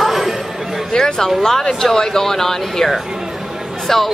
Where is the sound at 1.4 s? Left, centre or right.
Centre.